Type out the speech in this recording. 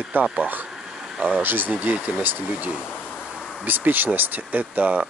Этапах жизнедеятельности людей. Беспечность – это